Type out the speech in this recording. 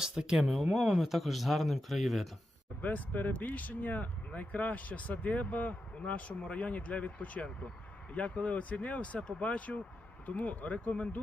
З такими умовами, також з гарним краєвидом. Без перебільшення, найкраща садиба у нашому районі для відпочинку. Я коли оцінив, все побачив, тому рекомендую.